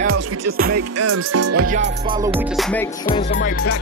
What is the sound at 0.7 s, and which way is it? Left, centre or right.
Music, right.